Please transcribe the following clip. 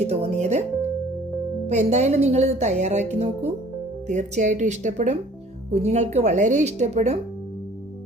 തോന്നിയത്. അപ്പോൾ എന്തായാലും നിങ്ങളിത് തയ്യാറാക്കി നോക്കൂ, തീർച്ചയായിട്ടും ഇഷ്ടപ്പെടും. കുഞ്ഞുങ്ങൾക്ക് വളരെ ഇഷ്ടപ്പെടും.